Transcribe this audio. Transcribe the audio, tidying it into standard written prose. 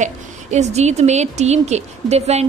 है। इस जीत में टीम के डिफेंडर।